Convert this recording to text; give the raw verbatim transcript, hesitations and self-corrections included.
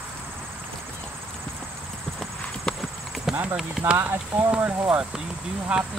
Remember, he's not a forward horse, so you do have to